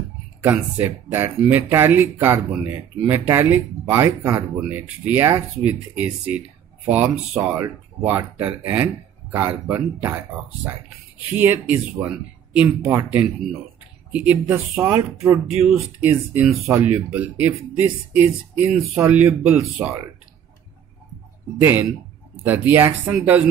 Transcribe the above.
concept that metallic carbonate, metallic bicarbonate reacts with acid, forms salt, water and carbon dioxide. Here is one important note. If the salt produced is insoluble, if this is insoluble salt, then the reaction does